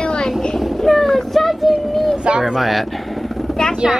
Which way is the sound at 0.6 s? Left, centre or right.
Centre.